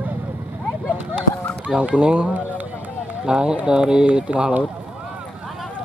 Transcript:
Yang kuning naik dari tengah laut.